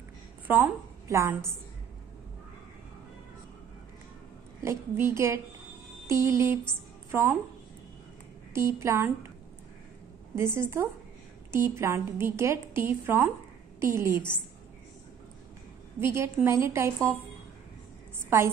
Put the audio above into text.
from plants. Like we get tea leaves from tea plant. This is the tea plant. We get tea from tea leaves. We get many type of spices.